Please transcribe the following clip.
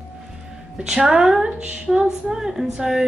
The charge last night, and so